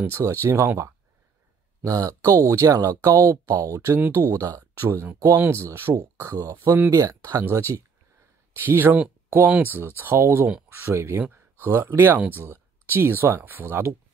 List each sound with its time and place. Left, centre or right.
0.1 s speech: right
1.9 s speech: right
3.9 s speech: right
4.6 s speech: right
6.2 s speech: right
6.5 s speech: right
7.0 s speech: right
7.2 s speech: right
8.5 s speech: right
9.8 s speech: right
11.9 s speech: right